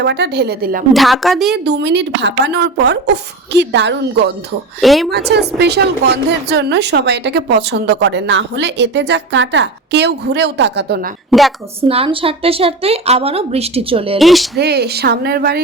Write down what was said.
বাটা ঢেলে দিলাম। ঢাকা দিয়ে 2 মিনিট ভাপানোর পর উফ কি দারুণ গন্ধ। এই মাছের স্পেশাল গন্ধের জন্য সবাই এটাকে পছন্দ করে, না হলে এতে যা কাঁটা কেউ ঘুরেও তাকাতো না। দেখো স্নান সারতে সারতেই আবারও বৃষ্টি চলে এলো। ইস রে, সামনের বাড়ির।